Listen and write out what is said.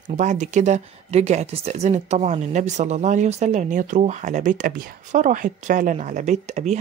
وبعد كده رجعت استأذنت طبعا النبي صلى الله عليه وسلم ان هي تروح على بيت أبيها، فراحت فعلا على بيت أبيها.